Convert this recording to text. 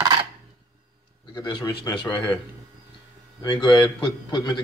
Look at this richness right here. Let me go ahead and put me.